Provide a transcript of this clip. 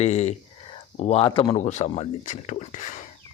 వాతమునకు సంబంధించినటువంటివి.